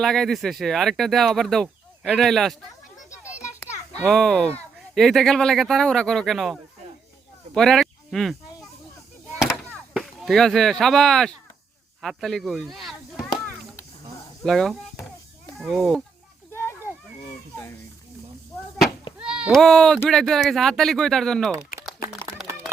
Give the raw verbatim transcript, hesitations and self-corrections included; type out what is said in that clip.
লাগাই দিছে সে। আরেকটা দাও, আবার দাও, এটাই লাস্ট। ও, এইটা খেলবা লাগে তারা ওরা করো কেন? পরে আরেক। হুম, ঠিক আছে, সাবাস। হাততালি কই? লাগাও। ও ও, দুইটাই দুই লাগাইছে, হাততালি কই তার জন্য?